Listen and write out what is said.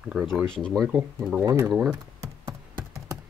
Congratulations, Michael. Number 1, you're the winner.